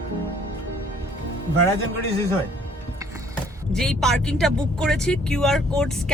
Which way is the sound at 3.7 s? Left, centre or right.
Centre.